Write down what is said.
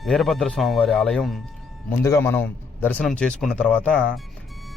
వీరభద్ర స్వామి వారి ఆలయం ముందుగా మనం దర్శనం చేసుకున్న తర్వాత.